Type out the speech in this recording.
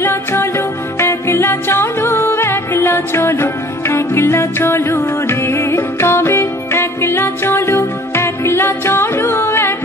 চলো একলা চলো একলা চলো একলা চলো রে, তবে একলা চলো একলা চলো।